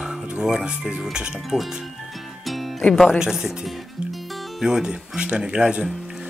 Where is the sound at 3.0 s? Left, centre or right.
Centre.